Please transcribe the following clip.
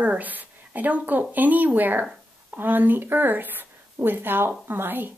Earth. I don't go anywhere on the earth without my